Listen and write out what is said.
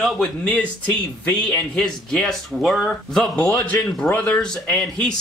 Up with Miz TV, and his guests were the Bludgeon Brothers, and he